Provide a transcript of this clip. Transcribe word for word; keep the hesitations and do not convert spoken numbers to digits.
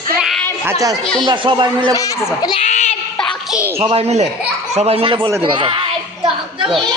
আচ্ছা, তোমরা সবাই মিলে বলে দিবা, সবাই মিলে, সবাই মিলে বলে দিবা, যাও। যাও।